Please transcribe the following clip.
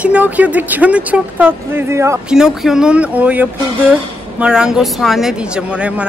Pinokyo dükkanı çok tatlıydı ya. Pinokyo'nun o yapıldığı marangozhane diyeceğim oraya.